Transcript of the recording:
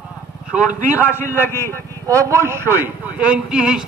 সর্দি কাশির লাগি অবশ্যই অ্যান্টি।